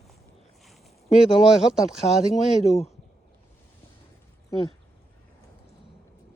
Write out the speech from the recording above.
มีแต่รอยเขาตัดขาทิ้งไว้ให้ดู